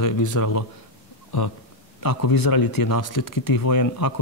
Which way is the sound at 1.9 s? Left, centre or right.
Left.